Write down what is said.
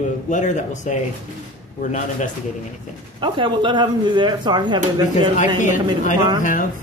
A letter that will say we're not investigating anything. Okay, well, let him do that so I can have the investigators I don't have.